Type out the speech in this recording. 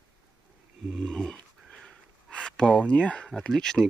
Ну, вполне отличный.